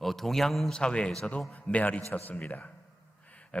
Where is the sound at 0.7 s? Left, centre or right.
Centre.